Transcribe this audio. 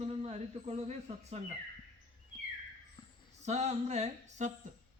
ಅರಿತುಕೊಳ್ಳೋದೇ ಸತ್ಸಂಗ. ಸ ಅಂದರೆ ಸತ್.